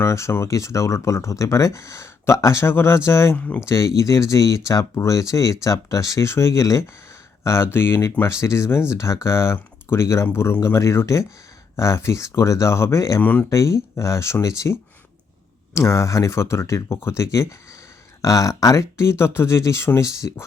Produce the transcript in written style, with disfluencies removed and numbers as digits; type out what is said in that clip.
অনেক সময় কিছুটা উলটপালট হতে পারে। তো আশা করা যায় যে ঈদের যেই চাপ রয়েছে এই চাপটা শেষ হয়ে গেলে 2 unit Mercedes Benz Dhaka Kurigram Bhurungamari রুটে ফিক্স করে দেওয়া হবে, এমনটাই শুনেছি হানিফ অথরিটির পক্ষ থেকে। আরেকটি তথ্য যেটি শুনেছি।